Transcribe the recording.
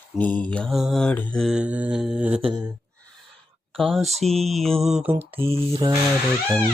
நீ ஆட. காசி யோகம் தீராத.